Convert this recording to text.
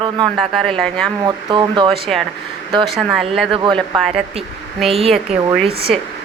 ഒന്നും ഉണ്ടാക്കാറില്ല. ഞാൻ മൊത്തവും ദോശയാണ്. ദോശ നല്ലതുപോലെ പരത്തി നെയ്യൊക്കെ ഒഴിച്ച്.